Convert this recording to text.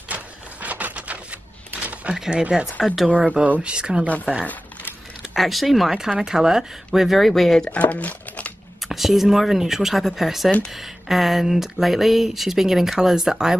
Okay, that's adorable. She's gonna love that. Actually, my kind of color, we're very weird. She's more of a neutral type of person, and lately she's been getting colors that I